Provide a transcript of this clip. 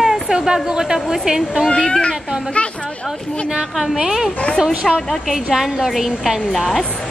So, bago ko tapusin tong video na to, mag-shoutout muna kami. So, shoutout kay John Lorraine Canlas.